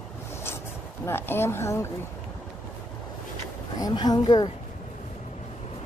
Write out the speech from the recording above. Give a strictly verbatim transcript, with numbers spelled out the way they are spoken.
And I am hungry. I am hungry.